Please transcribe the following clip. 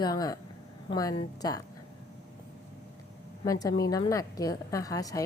องอ่ะมันจะมีน้ำหนักเยอะนะคะใช้